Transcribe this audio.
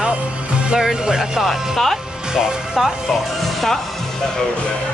Learned what a thought. Thought? Thought. Thought? Thought. Thought? That over there.